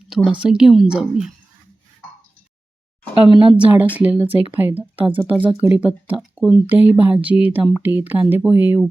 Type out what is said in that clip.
थोडासा घेऊन जाऊया. अंगणात झाड असलेलाच एक फायदा, ताजा ताजा कढीपत्ता कोणत्याही भाजीत, आमटीत, कांदे पोहे.